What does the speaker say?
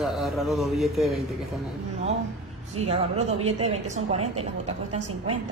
Agarrar los dos billetes de 20 que están ahí. No, si agarro los dos billetes de 20 son 40 y las botas cuestan 50.